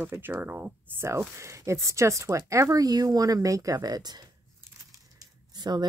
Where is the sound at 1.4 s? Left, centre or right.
Right.